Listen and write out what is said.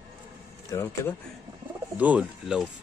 تمام كده. دول لو.